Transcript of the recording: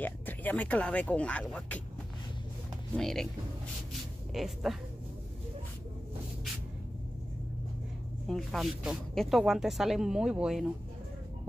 Ya me clavé con algo aquí. Miren, esta. Me encantó. Estos guantes salen muy buenos.